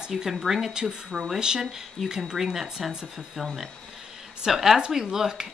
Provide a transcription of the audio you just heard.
You can bring it to fruition. You can bring that sense of fulfillment. So as we look